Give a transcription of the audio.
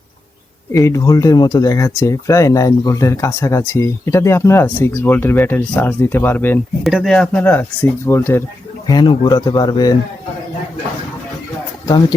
8 ভোল্টের মতো দেখাচ্ছে, প্রায় 9 ভোল্টের কাছাকাছি। এটা দিয়ে আপনারা 6 ভোল্টের ব্যাটারি চার্জ দিতে পারবেন। এটা দিয়ে আপনারা 6 ভোল্টের ফ্যানও ঘোরাতে পারবেন। তো আমি